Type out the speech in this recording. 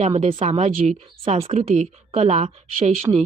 त्यामध्ये सामाजिक, सांस्कृतिक, कला, शैक्षणिक.